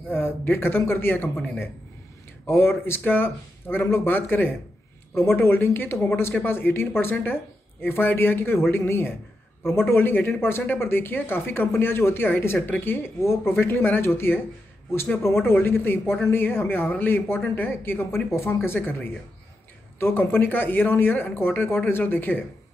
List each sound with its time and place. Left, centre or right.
0.1 s speech: left
2.4 s speech: left
15.4 s speech: left